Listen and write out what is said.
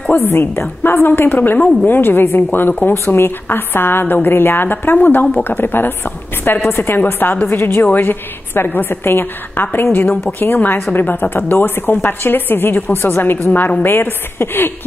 Cozida. Mas não tem problema algum de vez em quando consumir assada ou grelhada para mudar um pouco a preparação. Espero que você tenha gostado do vídeo de hoje, espero que você tenha aprendido um pouquinho mais sobre batata doce. Compartilhe esse vídeo com seus amigos marombeiros que